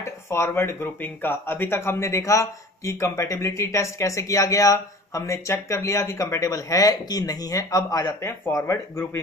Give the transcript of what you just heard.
Forward grouping का। अभी तक हमने देखा कि कंपैटिबिलिटी टेस्ट कैसे किया गया, हमने चेक कर लिया कि कंपैटिबल है कि नहीं है। अब आ जाते हैं फॉरवर्ड ग्रुपिंग।